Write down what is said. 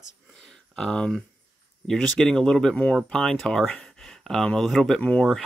You're just getting a little bit more pine tar, a little bit more.